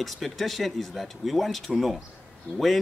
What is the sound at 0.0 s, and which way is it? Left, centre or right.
Speech, centre.